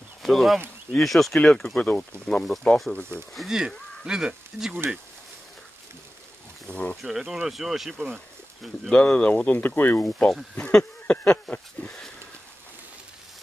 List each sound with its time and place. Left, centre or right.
0.2 s speech: centre
3.3 s speech: centre
6.7 s speech: centre
7.0 s speech: centre
8.9 s speech: centre
9.5 s speech: left
10.0 s speech: centre
10.7 s a sound: centre
11.5 s speech: left